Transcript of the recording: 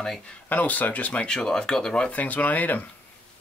And also just make sure that I've got the right things when I need them.